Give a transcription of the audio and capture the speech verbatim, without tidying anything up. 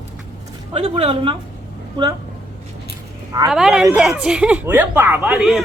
ওই তো পড়ে গেল, নাও পুরো। আবার আনতে যাচ্ছে। ওরে বাবা রে।